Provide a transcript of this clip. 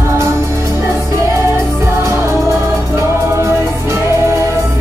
На свет золотой звезды.